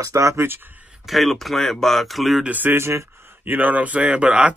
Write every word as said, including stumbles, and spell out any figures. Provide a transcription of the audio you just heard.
Stoppage. Caleb Plant by a clear decision. You know what I'm saying? But I